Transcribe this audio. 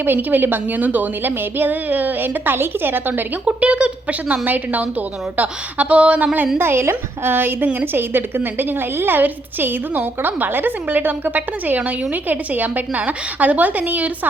അപ്പോൾ എനിക്ക് വലിയ ഭംഗിയൊന്നും തോന്നിയില്ല. മേ ബി അത് എന്റെ തലയ്ക്ക് ചേരാത്തതുകൊണ്ടായിരിക്കും. കുട്ടികൾക്ക് പക്ഷെ നന്നായിട്ടുണ്ടാവും തോന്നുന്നു കേട്ടോ. അപ്പോൾ നമ്മൾ എന്തായാലും ഇതിങ്ങനെ ചെയ്തെടുക്കുന്നുണ്ട്. നിങ്ങൾ എല്ലാവരും ചെയ്ത് നോക്കണം. വളരെ സിമ്പിളായിട്ട് നമുക്ക് പെട്ടെന്ന് ചെയ്യണം, യൂണീക്കായിട്ട് ചെയ്യാൻ പറ്റുന്നതാണ്. അതുപോലെ തന്നെ ഈ ഒരു